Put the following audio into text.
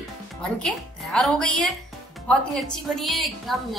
बन के तैयार हो गई है। बहुत ही अच्छी बनी है, एकदम।